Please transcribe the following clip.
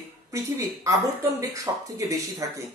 পৃথিবীর আবর্তন বেগ সব থেকে বেশি থাকে।